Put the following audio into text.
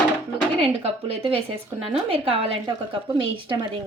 కప్పులకి 2 కప్పులు అయితే వేసేసుకున్నాను. మీరు కావాలంటే ఒక కప్పు మీ ఇష్టం అది.